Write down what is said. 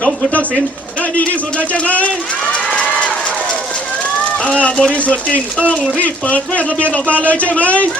ของคุณทักษิณได้ดีที่สุดเลยใช่ไหม ถ้าบริสุทธิ์จริงต้องรีบเปิดเวชระเบียนออกมาเลยใช่ไหม